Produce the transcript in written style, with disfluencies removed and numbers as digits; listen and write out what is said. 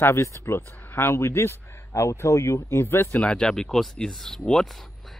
Serviced plot. And with this, I will tell you, invest in Ajah because it's what?